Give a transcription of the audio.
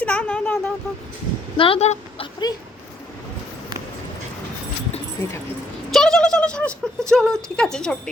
দাঁড়াও দাঁড়াও দাঁড়াও দাঁড়াও দাঁড়াও দাঁড়াও, বাপরে। চলো চলো চলো চলো চলো চলো, ঠিক আছে, সব ঠিক।